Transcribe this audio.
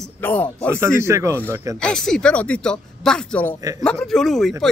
No, sono stato il secondo a cantare. Eh sì, però ho detto Bartolo, ma proprio lui. Poi